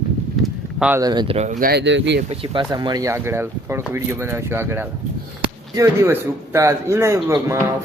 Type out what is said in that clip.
હાલો મિત્રો, ગાય દોઈ લઈએ, પછી પાછા મળીએ આગળ. હાલ થોડોક વિડીયો બનાવીશું આગળ. હાલો, બીજો દિવસ ઉગતા જ એના બ્લોગમાં.